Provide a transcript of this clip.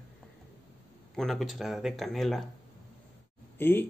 Una cucharada de canela y